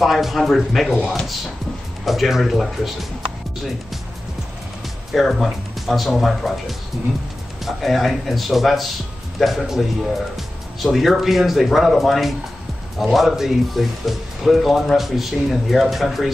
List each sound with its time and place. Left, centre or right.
0.0 s speech: centre
5.1 s speech: centre
7.6 s speech: centre